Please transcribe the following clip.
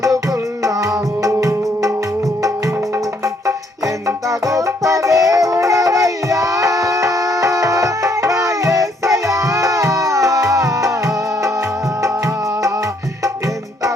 ఆదుకున్నావు. ఎంత గొప్ప దేవుడవయ్యా నా యేసయ్యా, ఎంత.